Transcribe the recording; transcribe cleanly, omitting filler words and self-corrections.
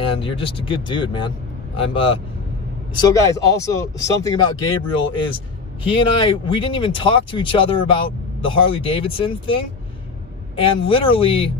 And you're just a good dude, man. So guys, also something about Gabriel is he and I, we didn't even talk to each other about the Harley Davidson thing. And literally